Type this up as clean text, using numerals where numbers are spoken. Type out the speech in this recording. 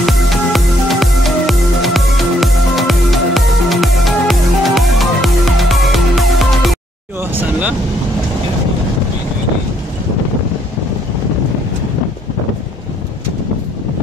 यो असन ल।